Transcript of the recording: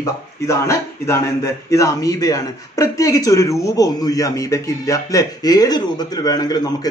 ഇതാണ് എന്ത്? ഇത് അമീബയാണ്. പ്രത്യേകിച്ച് ഒരു രൂപമൊന്നും ഈ അമീബയ്ക്ക് ഇല്ല അല്ലെ? ഏത് രൂപത്തിൽ വേണമെങ്കിലും നമുക്ക്.